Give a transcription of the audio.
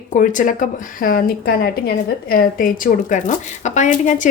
കൊഴിച്ചിലൊക്കെ നിൽക്കാനായിട്ട് ഞാനത് തേച്ച് കൊടുക്കുമായിരുന്നു. അപ്പോൾ അതിനായിട്ട് ഞാൻ